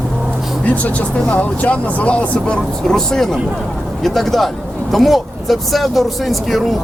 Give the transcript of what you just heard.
Більша частина галичан називала себе русинами і так далі. Тому це псевдорусинський рух.